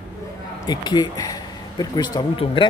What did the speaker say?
E che per questo ha avuto un grande